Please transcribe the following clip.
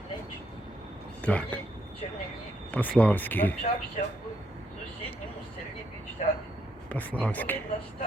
Так. Паславський. Навчався в сусідньому селі Вівсянику. Паславський.